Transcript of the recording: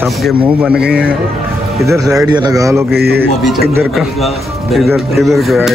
सबके मुंह बन गए हैं। इधर साइड ये लगा लो कि ये इधर का इधर इधर का।